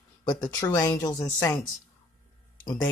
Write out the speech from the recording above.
But the true angels and saints, they